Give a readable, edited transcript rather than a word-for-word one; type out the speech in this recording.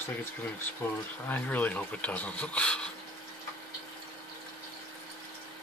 Looks like it's going to explode. I really hope it doesn't.